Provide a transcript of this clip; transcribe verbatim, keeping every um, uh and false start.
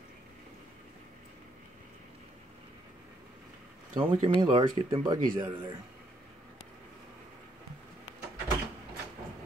Don't look at me, Lars. Get them buggies out of there.